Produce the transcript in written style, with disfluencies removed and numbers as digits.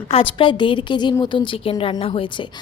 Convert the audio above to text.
আজ প্রায় 1.5 কেজির মতন চিকেন রান্না হয়েছে।